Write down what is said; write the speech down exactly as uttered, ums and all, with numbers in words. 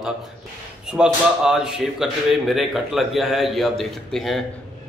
था। सुबह सुबह आज शेव करते हुए मेरे कट लग गया है, ये आप देख सकते हैं।